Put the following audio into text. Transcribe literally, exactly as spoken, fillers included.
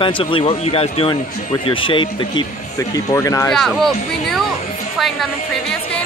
Defensively, what were you guys doing with your shape to keep to keep organized? Yeah, well, we knew playing them in previous games.